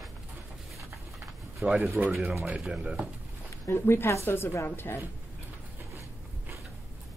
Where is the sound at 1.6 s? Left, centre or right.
Right.